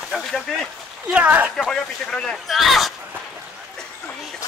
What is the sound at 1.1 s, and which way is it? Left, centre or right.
Speech, centre.